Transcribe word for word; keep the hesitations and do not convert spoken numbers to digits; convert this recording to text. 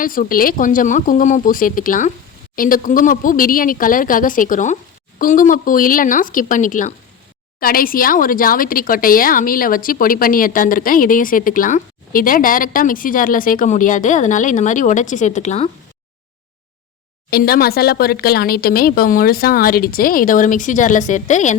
சூட்டிலே கொஞ்சமாக குங்குமப்பூ சேர்த்துக்கலாம். இந்த குங்குமப்பூ பிரியாணி கலருக்காக சேர்க்குறோம். குங்குமப்பூ இல்லைன்னா ஸ்கிப் பண்ணிக்கலாம். கடைசியாக ஒரு ஜாவித்ரி கொட்டையை அம்மியில் வச்சு பொடி பண்ணி எடுத்தாந்துருக்கேன். இதையும் சேர்த்துக்கலாம். இதை டைரெக்டாக மிக்சி ஜாரில் சேர்க்க முடியாது, அதனால் இந்த மாதிரி உடச்சி சேர்த்துக்கலாம். இந்த மசாலா பொருட்கள் அனைத்துமே இப்போ முழுசாக ஆறிடுச்சு. இதை ஒரு மிக்சி ஜாரில் சேர்த்து.